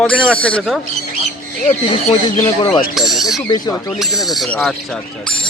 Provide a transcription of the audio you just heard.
কদিনের বাচ্চাগুলো সব? 30-35 দিনের করে বাচ্চা আছে, একটু বেশি হবে, 40 দিনের ভেতরে। আচ্ছা আচ্ছা আচ্ছা।